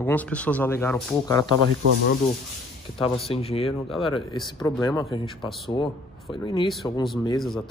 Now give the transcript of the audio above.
Algumas pessoas alegaram, pô, o cara tava reclamando que tava sem dinheiro. Galera, esse problema que a gente passou foi no início, alguns meses atrás.